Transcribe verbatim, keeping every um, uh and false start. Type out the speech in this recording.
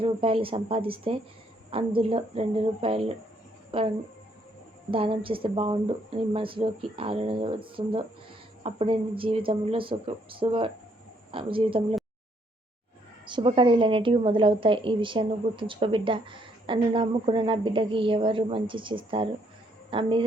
రూపాయలు సంపాదిస్తే అందులో రెండు రూపాయలు దానం చేస్తే బాగుండు అని మనసులోకి ఆలోచన వస్తుందో అప్పుడే నీ జీవితంలో సుఖ శుభ జీవితంలో శుభకార్యాలు అనేటివి మొదలవుతాయి. ఈ విషయాన్ని గుర్తుంచుకో బిడ్డ. నన్ను నమ్ముకున్న నా బిడ్డకి ఎవరు మంచి చేస్తారు? నా మీద.